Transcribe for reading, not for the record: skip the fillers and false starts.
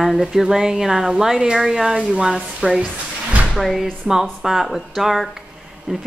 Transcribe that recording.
And if you're laying it on a light area, you want to spray a small spot with dark. And if